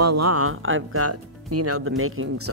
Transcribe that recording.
Voila, I've got, you know, the makings